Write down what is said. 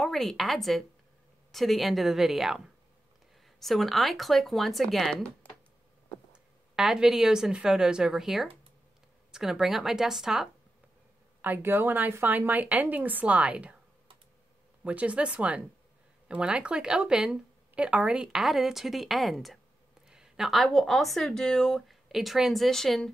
Already adds it to the end of the video. So when I click once again, add videos and photos over here, it's going to bring up my desktop. I go and I find my ending slide, which is this one. And when I click open, it already added it to the end. Now I will also do a transition.